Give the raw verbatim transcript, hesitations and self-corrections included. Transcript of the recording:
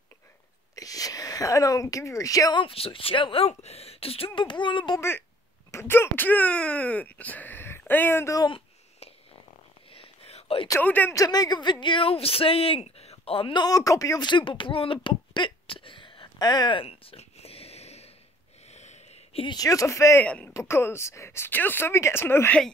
And I'll give you a shout out, so shout out to Super Piranha Puppet Productions! And, um, I told him to make a video saying I'm not a copy of Super Piranha Puppet, and he's just a fan because it's just so he gets no hate.